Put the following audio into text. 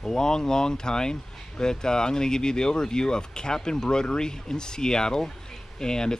A long, long time, but I'm going to give you the overview of Cap Embroidery in Seattle. And